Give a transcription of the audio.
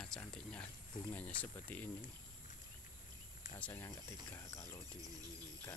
Cantiknya bunganya seperti ini, rasanya nggak tega kalau di.